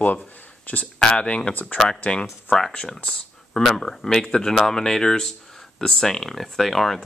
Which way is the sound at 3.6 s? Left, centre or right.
Centre.